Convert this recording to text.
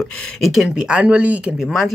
It can be annually, it can be monthly.